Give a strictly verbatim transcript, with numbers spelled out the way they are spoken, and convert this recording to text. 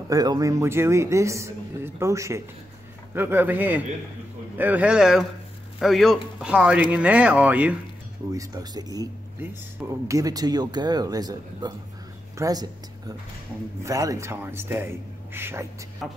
I mean, would you eat this? It's bullshit. Look over here. Oh, hello. Oh, you're hiding in there, are you? Are we supposed to eat this? Or give it to your girl as a, a present uh, on Valentine's Day. Shite.